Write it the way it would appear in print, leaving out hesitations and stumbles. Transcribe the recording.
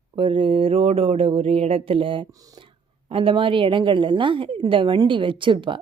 ஒரு ரோடோட ஒரு இடத்துல, அந்த மாதிரி இடங்கள்லாம் இந்த வண்டி வச்சுருப்பா.